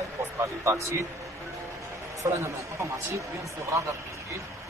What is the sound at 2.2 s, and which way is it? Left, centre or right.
Speech, right.